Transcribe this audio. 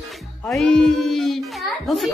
Ay nasıl?